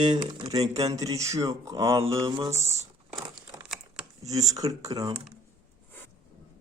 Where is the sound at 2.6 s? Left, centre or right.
Right.